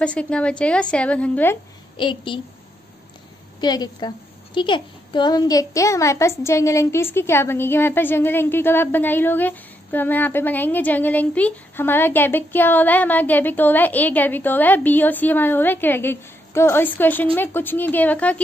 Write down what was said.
पास कितना बचेगा, 780 क्रेडिट का, ठीक है। तो अब हम देखते हैं हमारे पास जर्नल एंट्रीज की क्या बनेगी। हमारे पास जर्नल एंट्री कब आप बना ही लोगे, तो हम यहाँ पे बनाएंगे जर्नल एंट्री। हमारा डेबिट क्या हो रहा है, हमारा डेबिट हो रहा है, ए डेबिट हो रहा है, बी और सी हमारा हो रहा है क्रेडिट। तो इस क्वेश्चन में कुछ नहीं दे रखा कि।